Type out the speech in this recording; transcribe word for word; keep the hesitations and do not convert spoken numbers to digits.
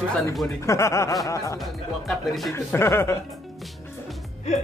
Susah nih gua nih. Susah nih gua cut dari situ.